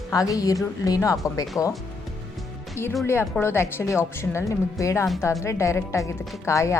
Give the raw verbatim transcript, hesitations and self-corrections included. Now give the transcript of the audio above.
ಹಾಗೆ ಈರುಳ್ಳಿನೂ ಹಾಕ್ಕೊಬೇಕು. ಈರುಳ್ಳಿ ಹಾಕ್ಕೊಳ್ಳೋದು actually optional, ನಿಮಗೆ ಬೇಡ ಅಂತ ಅಂದರೆ ಡೈರೆಕ್ಟಾಗಿ ಇದಕ್ಕೆ ಕಾಯಿ.